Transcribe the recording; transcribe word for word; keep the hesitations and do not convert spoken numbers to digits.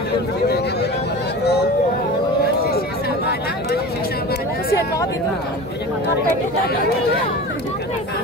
Kasihan banget itu. Kaptennya.